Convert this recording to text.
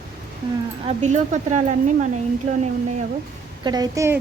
ఆ బిల్వపత్రాలన్నీ మన ఇంట్లోనే ఉన్నాయి. ఇక్కడైతే.